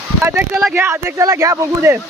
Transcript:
अध्यक्षाला घ्या, अध्यक्षाला घ्या, बघू दे.